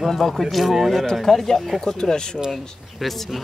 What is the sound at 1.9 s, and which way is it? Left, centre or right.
Speech, left.